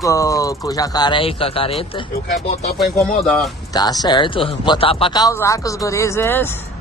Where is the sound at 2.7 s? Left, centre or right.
Centre.